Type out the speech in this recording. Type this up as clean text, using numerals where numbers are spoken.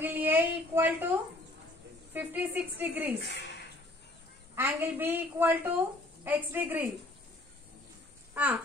Angle A equal to 56 degrees. Angle B equal to X degree.